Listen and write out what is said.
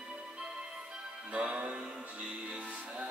먼지.